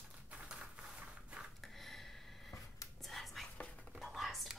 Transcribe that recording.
So that is my the last